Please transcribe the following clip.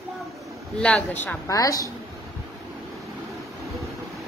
लग, शाबाश।